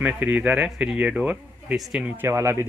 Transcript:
में फ्रीज़र है, फिर ये डोर, फिर इसके नीचे वाला भी।